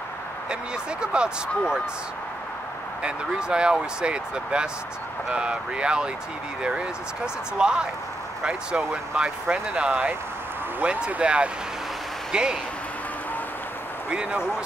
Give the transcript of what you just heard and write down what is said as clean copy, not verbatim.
And when you think about sports, and the reason I always say it's the best reality TV there is, it's because it's live, right? So when my friend and I went to that game, we didn't know who was